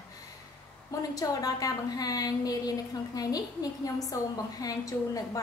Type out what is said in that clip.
មុននឹងចូលដល់ការបង្ហាញមេរៀននៅក្នុងថ្ងៃនេះនាងខ្ញុំសូមបង្ហាញជូននៅបទ